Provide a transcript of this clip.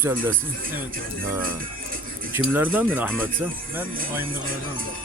Yüksel'desin. Evet abi. Ha. Kimlerdendin Ahmet sen? Ben Bayındırlardan.